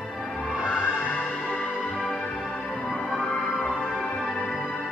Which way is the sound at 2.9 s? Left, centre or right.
Left.